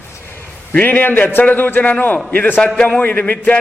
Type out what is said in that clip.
వీని అందు ఎచ్చడ చూచినను ఇది సత్యము ఇది మిథ్య.